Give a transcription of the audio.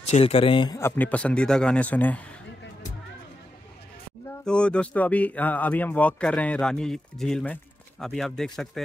Chill करें, अपनी पसंदीदा गाने सुनें। तो दोस्तों अभी हम वॉक कर रहे हैं रानी झील में। अभी आप देख सकते हैं।